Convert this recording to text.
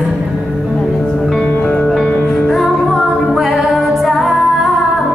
I'm one well down.